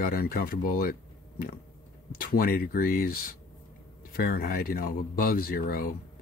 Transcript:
Got uncomfortable at 20 degrees Fahrenheit, above zero.